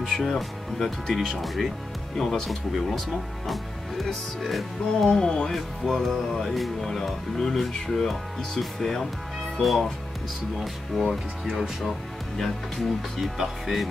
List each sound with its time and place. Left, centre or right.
0.0 s speech: centre
5.1 s speech: centre
11.4 s speech: centre
12.4 s speech: centre
13.2 s speech: centre